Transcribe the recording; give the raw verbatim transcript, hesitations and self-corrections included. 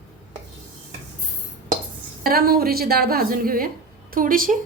जरा मोहरीची डाळ भाजून घेऊया थोडीशी.